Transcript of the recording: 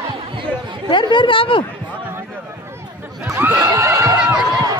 फेरि फेरि बाबु।